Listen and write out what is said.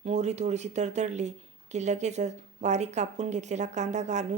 मोहरी थोडीशी तडतडली की लगेचच बारीक कापून घेतलेला कांदा घालून.